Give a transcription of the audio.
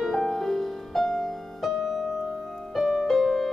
(no speech)